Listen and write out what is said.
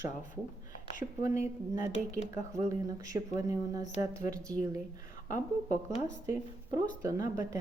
Шафу, щоб вони на декілька хвилинок, щоб вони у нас затверділи, або покласти просто на батарею.